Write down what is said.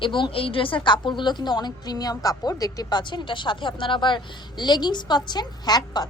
এবং এই ড্রেসের কাপড়গুলো কিন্তু অনেক প্রিমিয়াম কাপড় দেখতে পাচ্ছেন। এটার সাথে আপনারা আবার লেগিংস পাচ্ছেন, হ্যাট পাচ্ছেন।